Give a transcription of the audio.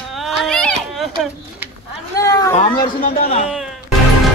పాము కరిచిందంట.